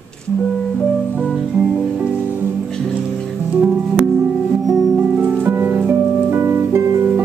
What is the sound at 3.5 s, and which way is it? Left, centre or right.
Music, right.